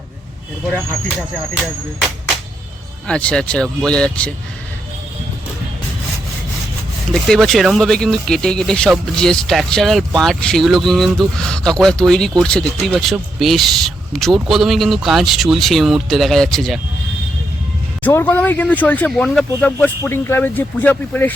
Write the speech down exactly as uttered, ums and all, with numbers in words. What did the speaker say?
এরপরে আর্টিস্ট আছে, আর্টিস্ট আসবে। আচ্ছা আচ্ছা, বোঝা যাচ্ছে। দেখতেই পাচ্ছ, এরমভাবে কিন্তু কেটে কেটে সব যে স্ট্রাকচারাল পার্ট সেগুলোকে কিন্তু কাকুরা তৈরি করছে। দেখতেই পাচ্ছ, বেশ জোর কদমে কিন্তু কাজ চলছে এই মুহূর্তে দেখা যাচ্ছে। যা জোর কদমেই কিন্তু চলছে বনগাঁ প্রতাপগড় স্পোর্টিং ক্লাবের যে পূজা প্রিপারেশন।